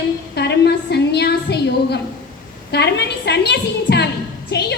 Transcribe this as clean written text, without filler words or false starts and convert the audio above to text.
కర్మ సన్యాస యోగం. కర్మని సన్యసించాలి, చెయ్యి.